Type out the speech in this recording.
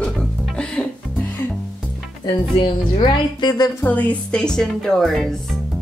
And zooms right through the police station doors.